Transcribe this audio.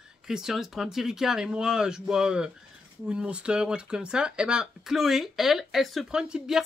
Christian il se prend un petit Ricard et moi, je bois ou une Monster ou un truc comme ça. Et ben, Chloé, elle se prend une petite bière.